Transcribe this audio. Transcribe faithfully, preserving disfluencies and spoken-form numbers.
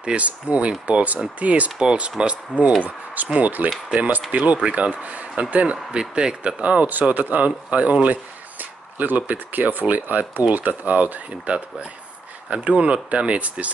These moving bolts, and these bolts must move smoothly. They must be lubricant, and then we take that out so that I only little bit carefully I pull that out in that way. And do not damage this.